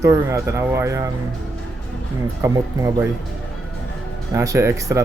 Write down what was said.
Nga tanawa yang kamot, mga bay. Na siya extra.